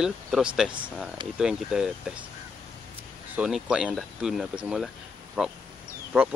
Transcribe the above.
Terus test. Itu yang kita test. So ni quad yang dah tune apa semualah. Prop.